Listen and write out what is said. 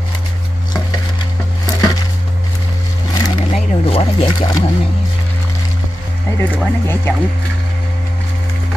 Lấy đôi đũa nó dễ trộn hơn này. Lấy đôi đũa nó dễ trộn.